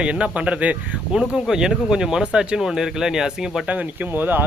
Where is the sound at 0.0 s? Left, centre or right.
Right.